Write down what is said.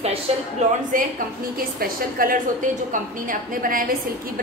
Special ब्लॉन्ड्स है, company के special colours होते हैं जो कंपनी ने अपने बनाए हुए सिल्की।